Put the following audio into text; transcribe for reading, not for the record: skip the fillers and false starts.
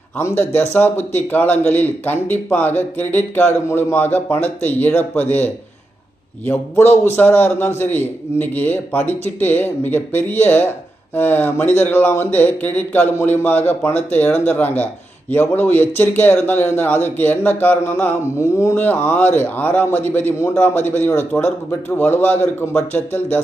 அந்த தசாபுத்தி காலங்களில் கண்டிப்பாக கிரெடிட் கார்டு மூலமாக பணத்தை இழப்பது. எவ்வளோ உஷாராக இருந்தாலும் சரி, இன்றைக்கி படிச்சுட்டு மிகப்பெரிய மனிதர்கள்லாம் வந்து கிரெடிட் கார்டு மூலியமாக பணத்தை இழந்துடுறாங்க. எவ்வளவு எச்சரிக்கையாக இருந்தாலும் இழந்தாங்க. அதுக்கு என்ன காரணம்னா 3, 6, ஆறாம் அதிபதி மூன்றாம் அதிபதியோட தொடர்பு பெற்று வலுவாக இருக்கும் பட்சத்தில்.